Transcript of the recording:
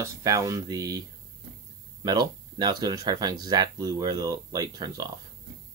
Just found the metal. Now it's going to try to find exactly where the light turns off.